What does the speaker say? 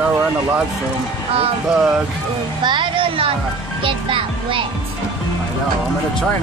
We're on the log flume. Bug. You better not get that wet. I know. I'm going to try.